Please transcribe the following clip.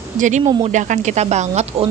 Jadi memudahkan kita banget.